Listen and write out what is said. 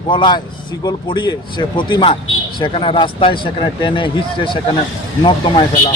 গলায় শিকল পরিয়ে সে প্রতিমা সেখানে রাস্তায় সেখানে টেনে হিচড়ে সেখানে নর্দমায় ফেলা।